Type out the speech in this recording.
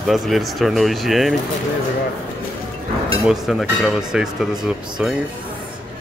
O brasileiro se tornou higiênico. Vou mostrando aqui pra vocês todas as opções.